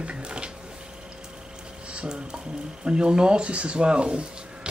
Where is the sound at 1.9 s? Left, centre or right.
Right.